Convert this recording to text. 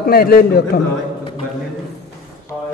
Này lên được rồi. Bật lên.